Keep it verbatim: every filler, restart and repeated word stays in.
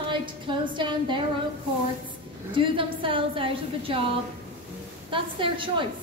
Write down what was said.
To close down their own courts, do themselves out of a job, that's their choice.